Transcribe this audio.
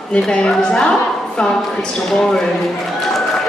Nevaeh Rizal from Crystal Ballroom.